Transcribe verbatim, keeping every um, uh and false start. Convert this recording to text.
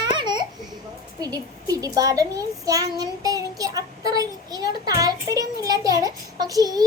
പിടി പിടിപാട് മീൻസ് ഞാൻ അങ്ങനത്തെ എനിക്ക് അത്ര ഇതിനോട് താല്പര്യമൊന്നും ഇല്ലാത്തതാണ്. പക്ഷേ ഈ.